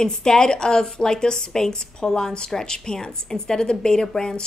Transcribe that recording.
Instead of like those Spanx pull-on stretch pants, instead of the Betabrand